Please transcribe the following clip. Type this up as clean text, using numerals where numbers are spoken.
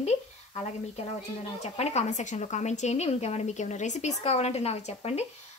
అలాగే మీకు ఎలా వచ్చిందో నాకు చెప్పండి, కామెంట్ సెక్షన్లో కామెంట్ చేయండి. ఇంకేమైనా మీకు ఏమైనా రెసిపీస్ కావాలంటే నాకు చెప్పండి.